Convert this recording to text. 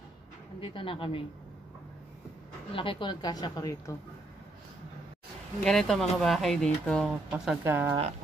Nandito na kami. Ang laki ko, nagkasya ko rito. Ganito mga bahay dito. Pasaga.